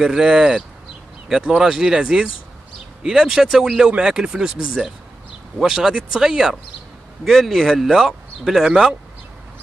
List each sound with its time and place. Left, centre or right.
0.0 s speech: centre